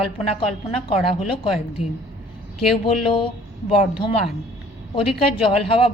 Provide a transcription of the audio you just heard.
জল্পনা কল্পনা করা হলো কয়েকদিন। কেউ বলল বর্ধমান, ওদিকার জল হাওয়া।